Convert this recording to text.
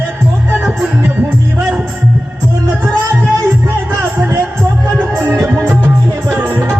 कोकण पुण्यभूमीवर, दोनच राजे इथे गाजले कोकण पुण्यभूमीवर.